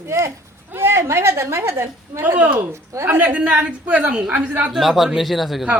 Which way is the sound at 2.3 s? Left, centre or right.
Right.